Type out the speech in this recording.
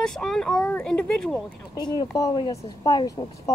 Us on our individual accounts. Speaking of following us, is Firesmoke's.